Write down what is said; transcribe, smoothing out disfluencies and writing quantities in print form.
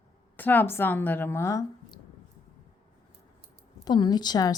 Trabzanlarımı bunun içerisine.